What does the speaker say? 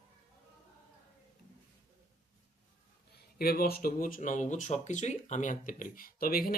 এভাবে অষ্টভুজ, নবভুজ সবকিছুই আমি আঁকতে পারি। তবে এখানে